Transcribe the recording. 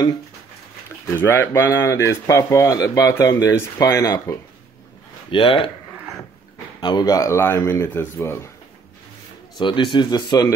There's ripe banana, there's pawpaw at the bottom, there's pineapple. Yeah? And we got lime in it as well. So this is the Sunday.